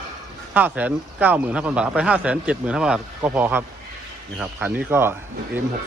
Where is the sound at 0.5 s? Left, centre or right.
Centre.